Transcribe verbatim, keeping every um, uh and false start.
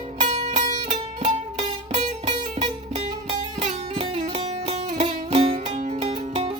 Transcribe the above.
(no speech)